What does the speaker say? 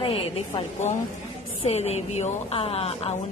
De Falcón se debió a un